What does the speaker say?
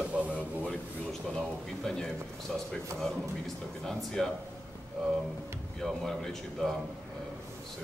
Nezahvalno je odgovoriti bilo što na ovo pitanje s aspekta naravno ministra financija. Ja vam moram reći da se